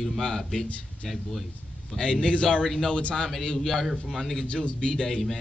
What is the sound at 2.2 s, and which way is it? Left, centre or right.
A man's voice, left.